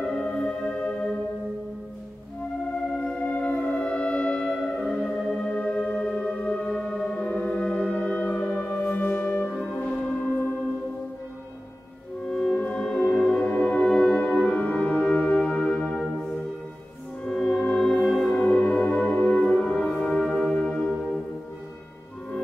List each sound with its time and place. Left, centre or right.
0.0 s music: centre
3.0 s music: centre
4.8 s music: centre
5.4 s music: centre
6.7 s music: centre; by 9.5 s left
9.8 s a sound: centre
12.3 s music: centre
13.4 s music: centre
17.2 s music: centre
18.3 s music: left
19.7 s music: centre